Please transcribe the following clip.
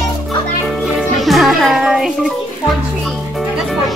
Hi. 4-3. That's 4.